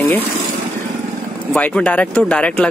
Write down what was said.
White में direct तो direct.